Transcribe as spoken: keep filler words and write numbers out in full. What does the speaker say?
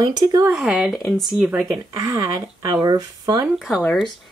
I'm going to go ahead and see if I can add our fun colors.